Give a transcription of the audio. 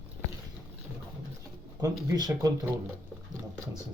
Виходить. Більше контролю над консистенцією.